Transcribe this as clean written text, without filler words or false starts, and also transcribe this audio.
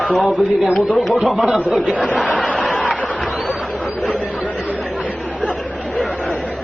તો પછી કઈ હું થોડો ખોટો માણસ.